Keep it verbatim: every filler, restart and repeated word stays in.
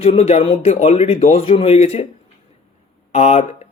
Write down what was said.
জন্য, যার মধ্যে অলরেডি দশজন হয়ে গেছে। আর।